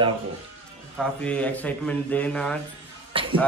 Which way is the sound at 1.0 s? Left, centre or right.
Centre.